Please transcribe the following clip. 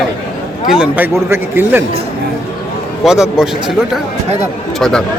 কিনলেন ভাই গরুটা কি কিনলেন? ক দাঁত বয়সে ছিল এটা? 6 দাঁত। 6 দাঁত।